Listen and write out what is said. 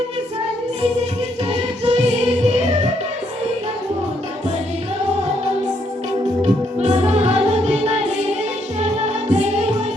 సన్నిధికి చేర్చు ఈ దివ్యమైన పూజ బలిలో మన అనుదిన నిరీక్షణ దేవుని.